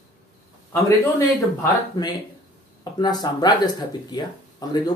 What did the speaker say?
अंग्रेजों ने जब भारत में अपना साम्राज्य स्थापित किया, अंग्रेजों।